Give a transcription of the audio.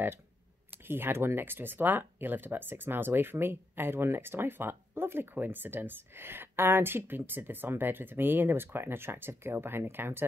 He had one next to his flat. He lived about 6 miles away from me. I had one next to my flat. Lovely coincidence. And he'd been to the sunbed with me, and there was quite an attractive girl behind the counter.